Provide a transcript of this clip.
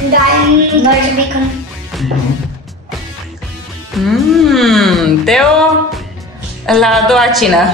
Da, nu place bacon. Teo, la a doua cină.